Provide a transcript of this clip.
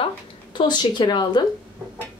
Toz şekeri aldım.